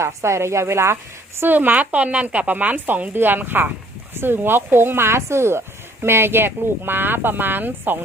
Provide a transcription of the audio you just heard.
ใช้ระยะเวลาซื้อมาตอนนั้นก็ประมาณ 2 เดือนค่ะ ซื้องัวโครงมา ซื้อแม่แยกลูกมาประมาณ 2